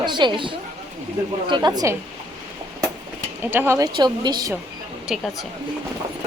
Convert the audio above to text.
শেষ, ঠিক আছে। এটা হবে 2400, ঠিক আছে।